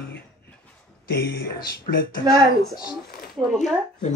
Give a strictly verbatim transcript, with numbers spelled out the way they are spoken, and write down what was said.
They split the That is cost. off a little bit.